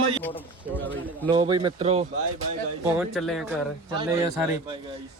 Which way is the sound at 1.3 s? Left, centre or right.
Centre.